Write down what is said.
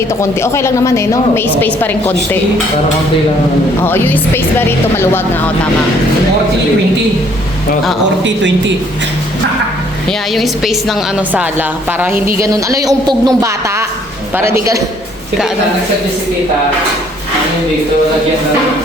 Dito konti. Okay lang naman eh, no? May space pa rin konti. Para konti lang ano. Oo, yung space ba rito maluwag na? Oo, tama. 40, 20. Oo. 40, 20. Yeah, yung space ng ano sala para hindi ganun. Ano yung umpog ng bata? Para di ka Si Tita, nagsuggest si Tita, ano yun dito, lagyan ng